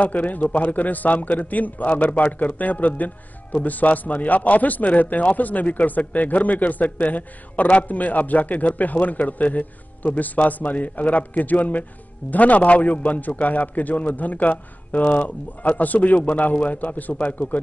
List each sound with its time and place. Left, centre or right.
0.0 s speech: left